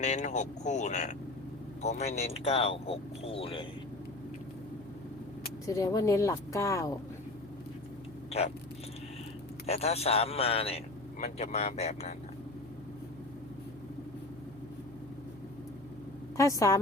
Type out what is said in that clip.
เน้นหกคู่นะ ผมไม่เน้นเก้าหกคู่เลย แสดงว่าเน้นหลักเก้า ครับ แต่ถ้าสามมาเนี่ย มันจะมาแบบนั้นนะ ถ้าสาม